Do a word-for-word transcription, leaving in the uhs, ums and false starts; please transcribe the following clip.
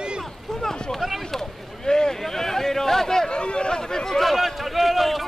Muy bien.